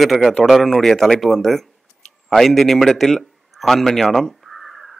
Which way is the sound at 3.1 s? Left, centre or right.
Centre.